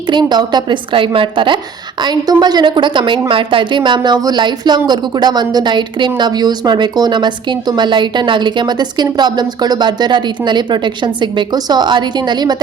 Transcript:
Cream doctor prescribe ಮಾಡ್ತಾರೆ. And ತುಂಬ ಜನ ಕೂಡ ಕಮೆಂಟ್ ಮಾಡ್ತಾ ಇದ್ರಿ, ಮ್ಯಾಮ್, ನಾವು ಲೈಫ್ ಲಾಂಗ್ವರೆಗೂ ಕೂಡ ಒಂದು ನೈಟ್ ಕ್ರೀಮ್ ನಾವು ಯೂಸ್ ಮಾಡಬೇಕು, ನಮ್ಮ ಸ್ಕಿನ್ ತುಂಬ ಲೈಟನ್ ಆಗಲಿಕ್ಕೆ ಮತ್ತು ಸ್ಕಿನ್ ಪ್ರಾಬ್ಲಮ್ಸ್ಗಳು ಬರ್ದಿರೋ ರೀತಿಯಲ್ಲಿ ಪ್ರೊಟೆಕ್ಷನ್ ಸಿಗಬೇಕು. ಸೊ ಆ ರೀತಿಯಲ್ಲಿ ಮತ್ತು.